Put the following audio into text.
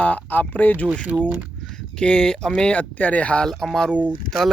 આપણે જોશું કે અમે અત્યારે હાલ અમારું તલ.